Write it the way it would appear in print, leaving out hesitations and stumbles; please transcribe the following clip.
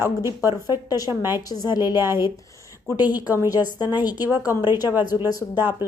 अगदी परफेक्ट अशा मॅच झालेल्या आहेत, कुठेही कमी जास्त नाही किंवा कमरेच्या बाजूला सुद्धा आपलं.